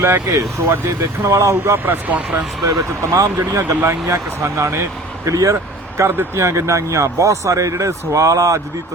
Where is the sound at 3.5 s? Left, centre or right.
Right.